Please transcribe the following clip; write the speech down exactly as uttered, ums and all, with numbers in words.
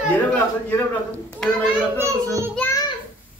Yere bırakın, yere bırakın. Serenay bırakır mısın?